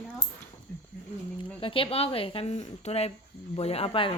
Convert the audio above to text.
ก็เก็บออกเลยคันตัวใดบ่อยากเอาไป